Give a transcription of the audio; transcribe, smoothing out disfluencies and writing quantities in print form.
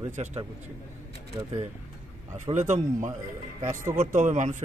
চেষ্টা করছি যাতে আসলে তো কাজ তো করতে হবে মানুষের।